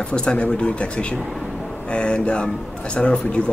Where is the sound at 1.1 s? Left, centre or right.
Centre.